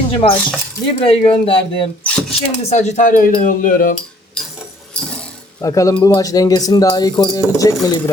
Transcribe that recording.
İkinci maç. Libra'yı gönderdim. Şimdi Sagittario'yu da yolluyorum. Bakalım bu maç dengesini daha iyi koruyabilecek mi Libra?